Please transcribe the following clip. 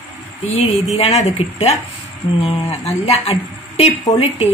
ഈ രീതിയിലാണ് അത് കിട്ടുക. നല്ല അടിപൊളി.